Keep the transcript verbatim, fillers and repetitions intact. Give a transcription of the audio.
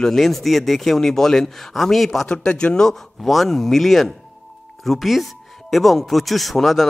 Lens দিয়ে দেখে উনি বলেন, আমি এই পাথরটার জন্য one million rupees এবং প্রচুর সোনাদানা।